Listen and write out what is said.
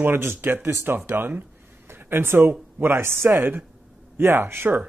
Want to just get this stuff done? And so what I said, yeah, sure.